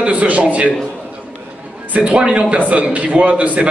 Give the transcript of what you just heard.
De ce chantier, c'est 3 millions de personnes qui voient de ces